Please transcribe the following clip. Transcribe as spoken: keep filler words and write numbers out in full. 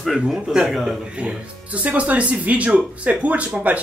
Perguntas, né, galera? Porra. Se você gostou desse vídeo, você curte, compartilha.